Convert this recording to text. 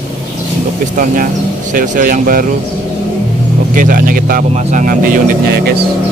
Untuk pistonnya, sel-sel yang baru. Oke, saatnya kita pemasangan di unitnya ya guys.